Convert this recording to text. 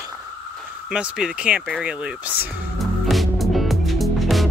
Must be the camp area loops.